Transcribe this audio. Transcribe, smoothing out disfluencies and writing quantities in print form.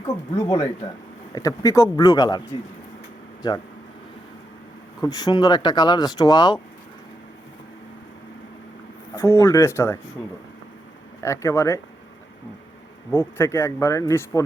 Peacock blue বলে এটা। একটা peacock blue colour. জি জি। যাক, খুব সুন্দর একটা colour, just wow. ফুল ড্রেসটা দেখ। সুন্দর। একেবারে বুক থেকে একবারে নিচ।